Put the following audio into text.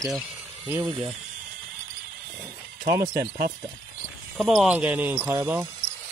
Go. Here we go. Thomas and Puffed Up. Come along, Annie and Clarabelle.